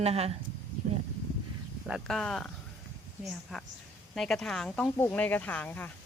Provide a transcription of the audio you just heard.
นะคะ เนี่ย แล้วก็ เนี่ยผักในกระถางต้องปลูกในกระถางค่ะ